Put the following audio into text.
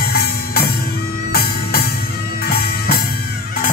(no speech)